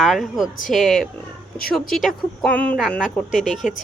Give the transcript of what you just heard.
আর হচ্ছে সবজিটা খুব কম রান্না করতে দেখেছি।